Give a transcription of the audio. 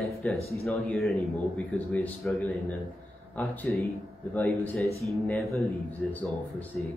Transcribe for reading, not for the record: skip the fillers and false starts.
Left us. He's not here anymore because we're struggling. And actually, the Bible says he never leaves us or forsakes.